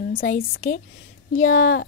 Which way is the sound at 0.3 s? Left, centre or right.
Left.